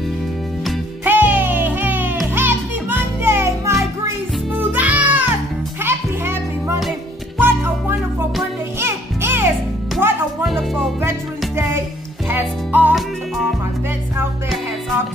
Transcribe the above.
Hey, hey, happy Monday, my green smoothers. Happy, happy Monday. What a wonderful Monday it is. What a wonderful Veterans Day. Hats off to all my vets out there. Hats off.